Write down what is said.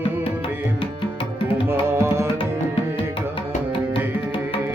তোমারি গান।